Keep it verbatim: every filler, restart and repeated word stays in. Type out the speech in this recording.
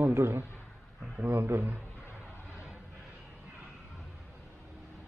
Nyundul, nyundul.